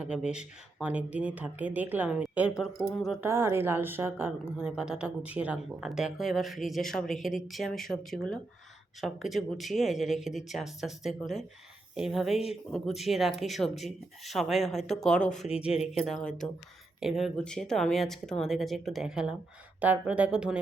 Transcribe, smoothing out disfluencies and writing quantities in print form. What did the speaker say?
থাকে, বেশ অনেক দিনই থাকে দেখলাম আমি। এরপর কুমড়োটা আর এই লাল শাক আর ধনে পাতাটা গুছিয়ে রাখবো। আর দেখো এবার ফ্রিজে সব রেখে দিচ্ছি আমি সবজিগুলো, সব কিছু গুছিয়ে এই যে রেখে দিচ্ছি আস্তে আস্তে করে। এইভাবেই গুছিয়ে রাখি সবজি, সবাই হয়তো করো ফ্রিজে রেখে দাও হয়তো এইভাবে গুছিয়ে। তো আমি আজকে তোমাদের কাছে একটু দেখালাম। তারপরে দেখো ধনে।